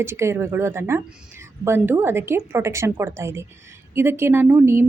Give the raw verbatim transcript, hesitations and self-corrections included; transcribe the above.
ಚಿಕ್ಕ ಇರುವೆಗಳು ಅದನ್ನು ಬಂದು ಅದಕ್ಕೆ ಪ್ರೊಟೆಕ್ಷನ್ ಕೊಡ್ತಾ ಇದೆ. ಇದಕ್ಕೆ ನಾನು ನೀಮ್.